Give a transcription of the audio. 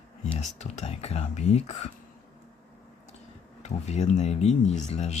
Jest tutaj krabik. Tu w jednej linii z